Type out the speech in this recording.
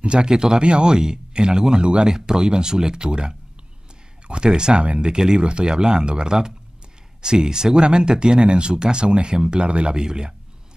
ya que todavía hoy en algunos lugares prohíben su lectura. Ustedes saben de qué libro estoy hablando, ¿verdad? Sí, seguramente tienen en su casa un ejemplar de la Biblia.